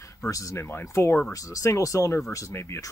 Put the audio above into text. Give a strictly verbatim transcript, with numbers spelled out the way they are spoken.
versus an inline four versus a single cylinder versus maybe a